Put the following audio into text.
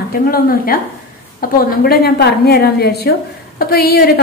മാറ്റങ്ങളൊന്നുമില്ല. അപ്പോൾ ഒന്നും കൂടെ ഞാൻ പറഞ്ഞു തരാമെന്ന് വിചാരിച്ചു. അപ്പോൾ ഈ ഒരു